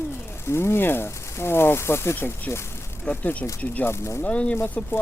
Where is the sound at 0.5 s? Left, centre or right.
Left.